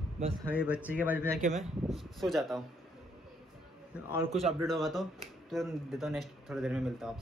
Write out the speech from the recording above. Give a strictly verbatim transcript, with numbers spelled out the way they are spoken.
बस अभी बच्चे के बाजू में जाके मैं सो जाता हूँ, और कुछ अपडेट होगा तो तुरंत देता हूँ, नेक्स्ट थोड़ी देर में मिलता हूँ।